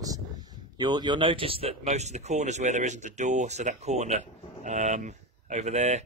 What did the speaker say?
You'll notice that most of the corners where there isn't a door, so that corner over there.